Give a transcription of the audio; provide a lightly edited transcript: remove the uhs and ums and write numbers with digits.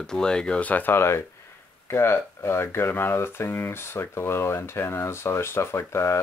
With Legos, I thought I got a good amount of the things, like the little antennas, other stuff like that.